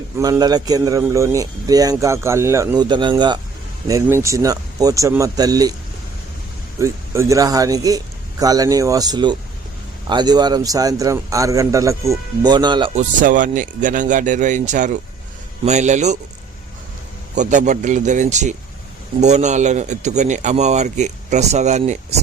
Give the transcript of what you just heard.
మండల కేంద్రంలోని ప్రియాంక కాలనీలో నూతనంగా నిర్మించిన పోచమ్మ తల్లి విగ్రహానికి కాలనీ వాసులు ఆదివారం సాయంత్రం 6 గంటలకు బోనాల ఉత్సవాన్ని ఘనంగా నిర్వహించారు. మహిళలు కొత్త బట్టలు ధరించి బోనాలను ఎత్తుకొని అమ్మవారికి ప్రసాదాన్ని.